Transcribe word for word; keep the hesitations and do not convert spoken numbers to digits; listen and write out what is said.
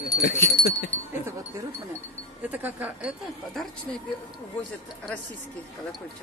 Это вот берут меня. Это как а, это подарочные бе- увозят российские колокольчики.